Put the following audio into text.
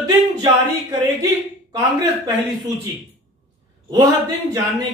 दिन जारी करेगी कांग्रेस पहली सूची, वह दिन जानने।